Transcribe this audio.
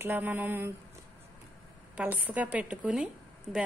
ఇట్లా మనం పలసగా పెట్టుకుని.